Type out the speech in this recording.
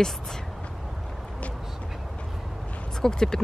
Сколько тебе,